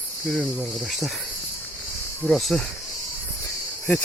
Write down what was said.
Görüyorsunuz arkadaşlar. Burası.